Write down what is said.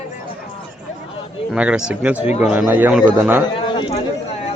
నా ఇక్కడ సిగ్నల్స్ వీక్గా ఉన్నాయన్నా, ఏమనుకోద్దన్నా.